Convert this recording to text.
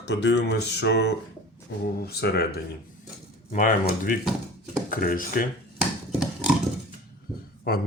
Подивимось, що всередині. Маємо дві кришки.